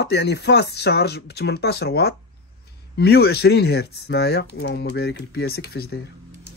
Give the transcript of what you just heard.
يعني fast charge ب 18 واط، 120 هرتز. معايا اللهم بارك. ال pièce كيفاش دايرة.